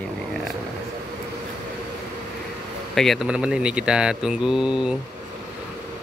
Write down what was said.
Ya. Baik ya teman-teman, ini kita tunggu.